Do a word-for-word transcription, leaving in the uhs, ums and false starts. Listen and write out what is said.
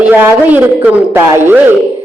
இருக்கும் தாயே.